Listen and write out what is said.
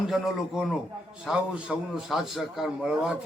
જનો લોકોનો સૌનો સાથ સહકાર મળવાથી.